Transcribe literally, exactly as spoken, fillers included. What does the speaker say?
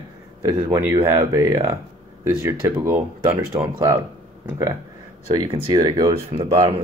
This is when you have a, uh, this is your typical thunderstorm cloud, okay? So you can see that it goes from the bottom of